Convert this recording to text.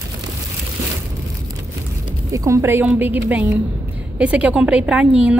E comprei um Big Ben. Esse aqui eu comprei pra Nina.